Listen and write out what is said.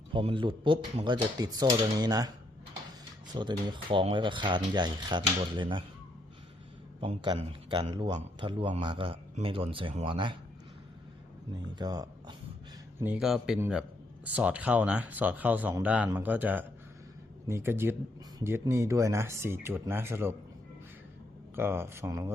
พอมันหลุดปุ๊บ มันก็จะติดโซ่ตัวนี้นะ โซ่ตัวนี้คล้องไว้กับคานใหญ่คานบนเลยนะ ป้องกันการร่วง ถ้าร่วงมาก็ไม่หล่นใส่หัวนะ นี่ก็เป็นแบบสอดเข้านะ สอดเข้าสองด้าน มันก็จะ นี่ก็ยึดนี่ด้วยนะสี่จุดนะ สรุป ก็ฝั่งนู้น